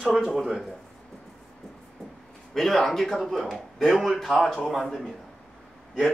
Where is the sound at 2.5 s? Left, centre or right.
Centre.